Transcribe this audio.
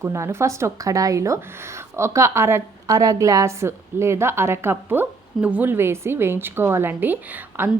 First ఒక కడాయిలో ఒక అర గ్లాసు లేదా అరకప్పు నువ్వులు వేసి వేయించుకోవాలండి.